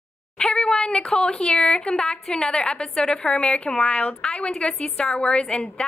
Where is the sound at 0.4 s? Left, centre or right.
Centre.